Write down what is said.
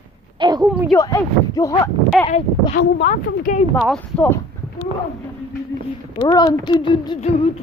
Ey, rum, yo, ey, you have a man from Game Master. Run, du, du, du, du.